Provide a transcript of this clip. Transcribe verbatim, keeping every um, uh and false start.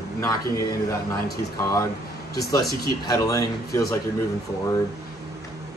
Knocking it into that nine tooth cog just lets you keep pedaling, feels like you're moving forward.